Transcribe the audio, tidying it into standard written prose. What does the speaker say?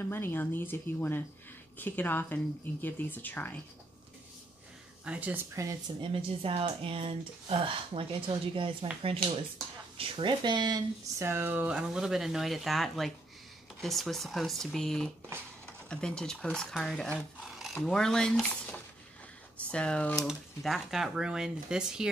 Money on these if you want to kick it off and give these a try. I just printed some images out, and like I told you guys, my printer was tripping, so I'm a little bit annoyed at that. Like, this was supposed to be a vintage postcard of New Orleans, so that got ruined. This here.